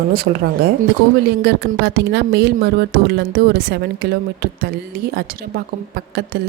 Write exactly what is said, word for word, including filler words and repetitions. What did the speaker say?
சொல்கிறாங்க. இந்த கோவில் எங்கே இருக்குன்னு பார்த்தீங்கன்னா மேல்மருவத்தூர்லேருந்து ஒரு செவன் கிலோமீட்டர் தள்ளி அச்சரப்பாக்கம் பக்கத்தில்.